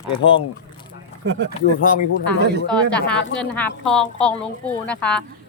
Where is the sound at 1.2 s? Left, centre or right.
Right.